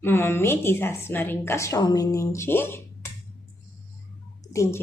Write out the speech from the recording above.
మా మమ్మీ తీసేస్తున్నారు ఇంకా స్టవ్ మీద నుంచి. దించి.